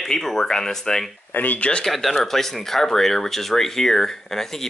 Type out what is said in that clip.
Paperwork on this thing. And he just got done replacing the carburetor, which is right here. And I think he